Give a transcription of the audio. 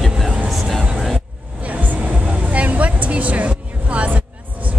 Skip that whole step, right? Yes. And what t-shirt in your closet best